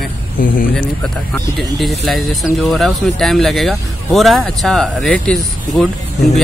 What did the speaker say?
मुझे नहीं पता। डिजिटलाइजेशन जो हो रहा है उसमें टाइम लगेगा, हो रहा है अच्छा, rate is good.